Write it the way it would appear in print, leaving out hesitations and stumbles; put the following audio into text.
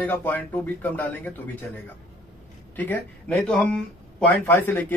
0.2 भी कम डालेंगे तो भी चलेगा, ठीक है। नहीं तो हम 0.5 से लेके।